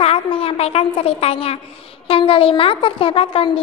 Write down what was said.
Saat menyampaikan ceritanya. Yang kelima, terdapat kondisi.